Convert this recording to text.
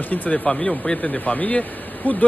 Cunoștință de familie, un prieten de familie, cu